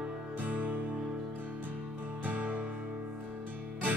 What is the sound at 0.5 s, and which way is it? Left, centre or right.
Music, right.